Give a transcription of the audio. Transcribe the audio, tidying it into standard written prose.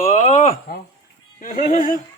খাও।